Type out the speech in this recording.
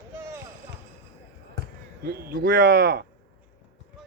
누구야?